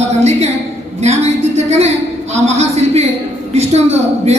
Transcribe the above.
ಅನ್ಲಿಕ್ಕೆ ಜ್ಞಾನ ಇದ್ದಿದ್ದಕ್ಕೇ ಆ ಮಹಾಶಿಲ್ಪಿ ಇಷ್ಟೊಂದು ಬೇರೆ.